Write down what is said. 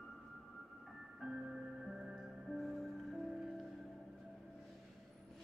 (no speech)